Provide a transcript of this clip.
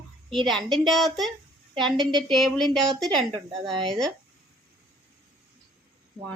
ഈ രണ്ടിന്റെ അകത്ത്, രണ്ടിന്റെ ടേബിളിന്റെ അകത്ത് രണ്ടുണ്ട്. അതായത്.